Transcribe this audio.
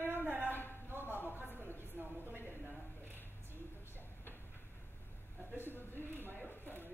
読んだらノーマンも家族の絆を求めてるんだなってジーンときちゃう。私も随分迷ったのよ。